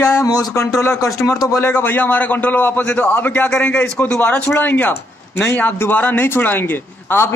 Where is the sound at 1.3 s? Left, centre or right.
Left.